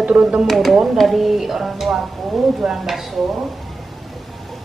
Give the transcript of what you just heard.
Turun temurun dari orang tuaku jualan bakso.